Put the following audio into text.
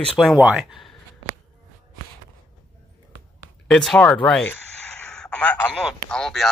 Explain why. It's hard, right? I'm gonna be